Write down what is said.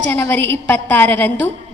ಜನವರಿ 26ರಂದು.